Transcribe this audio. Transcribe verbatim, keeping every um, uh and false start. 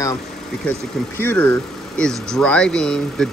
Because the computer is driving the